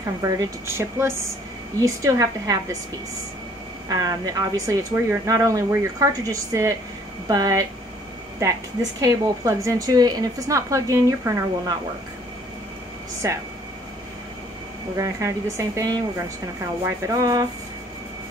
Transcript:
Converted to chipless, you still have to have this piece. Obviously, it's where you're not only where your cartridges sit, but that this cable plugs into it, and if it's not plugged in, your printer will not work. So we're going to kind of do the same thing. We're just going to kind of wipe it off.